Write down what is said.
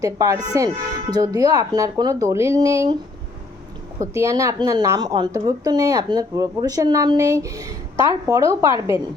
পারছেন, যদিও আপনার কোনো দলিল নেই, খতিয়ানে আপনার নাম অন্তর্ভুক্ত নেই, আপনার পূর্বপুরুষের নাম নেই, তারপরেও পারবেন।